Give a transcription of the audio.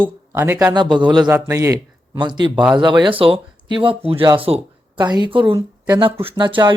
अनेकांना बघवलं जात नाहीये. मग ती बाळजाबाई असो किंवा पूजा असो, काही करून त्यांना कृष्णाच्या.